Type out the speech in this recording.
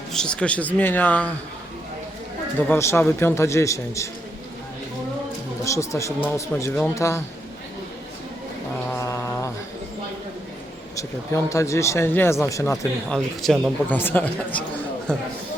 Wszystko się zmienia. Do Warszawy 5:10. Do 6, 7, 8, 9. A czekaj, 5:10. Nie znam się na tym, ale chciałem wam pokazać.